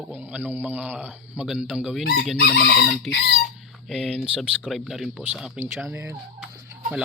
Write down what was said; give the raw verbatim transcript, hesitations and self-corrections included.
Kung anong mga magandang gawin, bigyan niyo naman ako ng tips and subscribe na rin po sa aking channel.